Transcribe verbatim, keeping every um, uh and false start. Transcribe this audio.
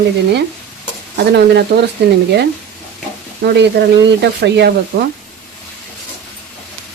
ಅದನ್ನು ಒಂದಿನ ತೋರಿಸ್ತೀನಿ ನಿಮಗೆ. ನೋಡಿ, ಈ ಥರ ನೀಟಾಗಿ ಫ್ರೈ ಆಗಬೇಕು.